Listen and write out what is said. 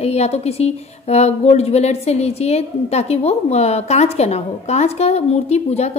या तो किसी गोल्ड ज्वेलर से लीजिए, ताकि वो कांच का ना हो। कांच का मूर्ति पूजा।